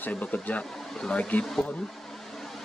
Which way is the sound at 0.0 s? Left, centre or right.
Left.